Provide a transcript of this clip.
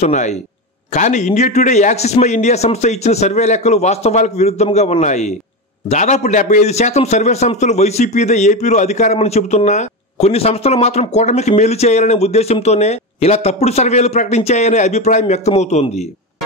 కానీ India Today, Axis My India సంస్థ ఇచ్చిన సర్వే లెక్కలు వాస్తవాలకు విరుద్ధంగా ఉన్నాయి. దాదాపు 75% సర్వే సంస్థలు వైసీపీదే ఏపీలో అధికారమని చెబుతున్నా కొన్ని సంస్థలు మాత్రం కూటమికి మేలు చేయాలనే ఉద్దేశంతోనే ఇలా తప్పుడు సర్వేలు ప్రకటించాయనే అభిప్రాయం వ్యక్తమవుతోంది.